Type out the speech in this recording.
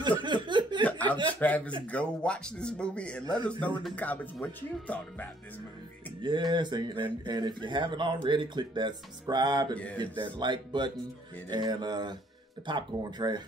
I'm Travis. Go watch this movie and let us know in the comments what you thought about this movie. Yes, and if you haven't already, click that subscribe and hit that like button and the popcorn tray.